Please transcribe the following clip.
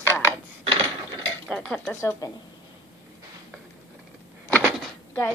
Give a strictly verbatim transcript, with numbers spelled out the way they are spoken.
Sides. Gotta cut this open. Guys.